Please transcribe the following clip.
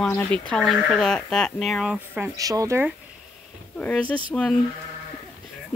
Want to be culling for that narrow front shoulder, whereas this one